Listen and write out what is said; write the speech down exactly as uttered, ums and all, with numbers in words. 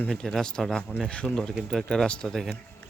যে রাস্তাটা অনেক সুন্দর কিন্তু একটা রাস্তা দেখেন।